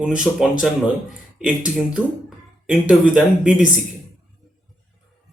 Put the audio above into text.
1955 একটি কিন্তু ইন্টারভিউ দেন বিবিসিকে।